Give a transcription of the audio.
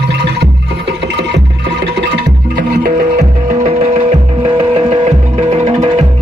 (no speech)